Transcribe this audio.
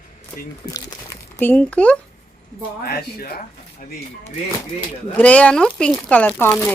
Pink. Pink. Ash, అది grey, grey కదా? Grey అను pink colour combination.